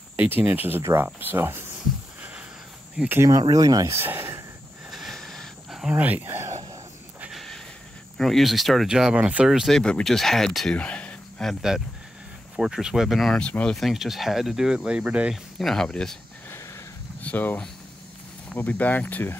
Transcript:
18 inches of drop. So it came out really nice. All right. We don't usually start a job on a Thursday, but we just had to. I had that Fortruss webinar and some other things, just had to do it. Labor Day, you know how it is. So we'll be back to